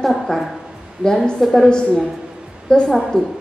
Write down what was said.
Tetapkan dan seterusnya. Ke-1.